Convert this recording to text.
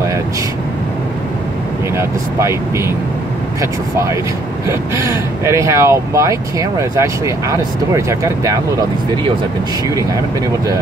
Ledge, you know, despite being petrified. Anyhow, my camera is actually out of storage. I've got to download all these videos I've been shooting. I haven't been able to